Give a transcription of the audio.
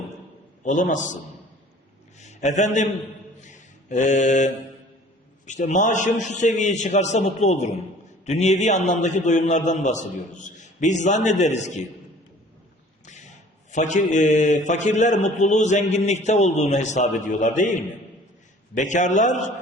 Olamazsın. Efendim işte maaşım şu seviyeye çıkarsa mutlu olurum. Dünyevi anlamdaki doyumlardan bahsediyoruz. Biz zannederiz ki fakirler mutluluğu zenginlikte olduğunu hesap ediyorlar, değil mi? Bekarlar